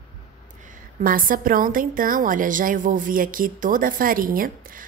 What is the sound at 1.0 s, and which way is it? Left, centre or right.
A woman's voice, right.